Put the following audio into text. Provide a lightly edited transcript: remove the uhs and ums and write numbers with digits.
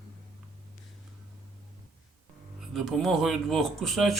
З допомогою двох кусачок.